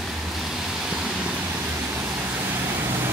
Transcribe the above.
(no speech)